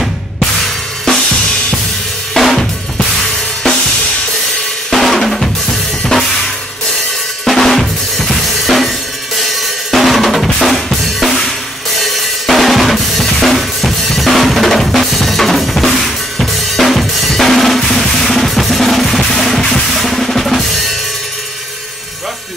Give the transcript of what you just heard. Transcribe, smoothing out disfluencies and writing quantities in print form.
Rusty.